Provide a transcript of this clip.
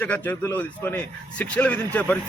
చేతుల్లో తీసుకొని శిక్షలు విధించే పరిస్థితి.